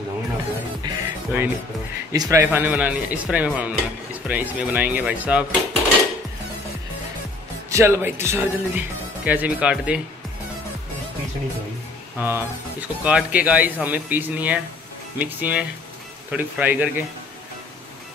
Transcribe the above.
कोई नहीं, इस फ्राई पैन में बनानी है, इस फ्राई में बनाना है, इस फ्राई इसमें बनाएंगे भाई साहब। चल भाई तुषार जल्दी कैसे भी काट दे। पीसनी तो। हाँ इसको काट के गाइस हमें पीसनी है मिक्सी में, थोड़ी फ्राई करके।